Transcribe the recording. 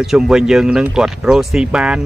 ជុំវិញយើងនឹងគាត់រកស៊ីបាន។